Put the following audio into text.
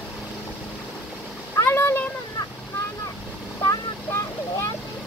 Hallo liebe meine Damen und Herren, herzlich.